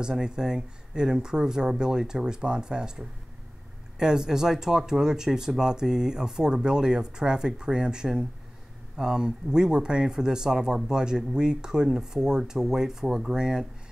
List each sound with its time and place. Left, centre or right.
0.0 s speech: centre